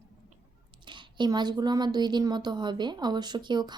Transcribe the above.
এই মাছগুলো আমার 2 দিন মতো হবে, অবশ্য কেউ।